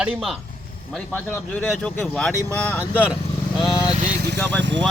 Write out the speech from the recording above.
વાડીમાં મારી પાછળ આપ જોઈ રહ્યા છો કે વાડીમાં અંદર જે ગીગાભાઈ ભુવા.